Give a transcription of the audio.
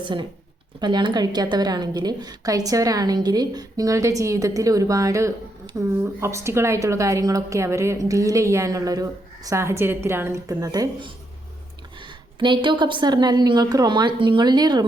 കല്യാണം കഴിക്കാത്തവരാണെങ്കിൽ, കഴിച്ചവരാണെങ്കിൽ നിങ്ങളുടെ ജീവിതത്തിൽ ഒരുപാട് ഒബ്സ്റ്റിക്കിളായിട്ടുള്ള കാര്യങ്ങളൊക്കെ അവർ ഡീൽ ചെയ്യാനുള്ളൊരു സാഹചര്യത്തിലാണ് നിൽക്കുന്നത്. Knight of cups പറഞ്ഞാൽ നിങ്ങളിൽ.